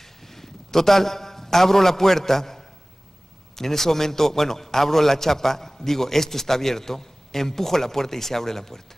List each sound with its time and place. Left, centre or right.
0.3 s a man's voice: centre